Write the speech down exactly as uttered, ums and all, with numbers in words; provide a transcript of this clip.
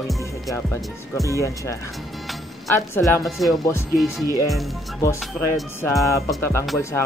Hindi siya Japanese, Korean siya. At salamat sa iyo, Boss J C and Boss Fred, sa pagtatanggol sa